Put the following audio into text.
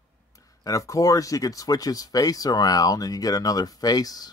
And of course, you could switch his face around and you get another face.